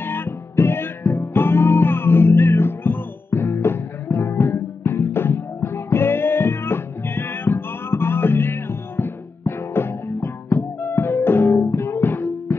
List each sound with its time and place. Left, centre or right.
0.0 s music: left
11.5 s music: left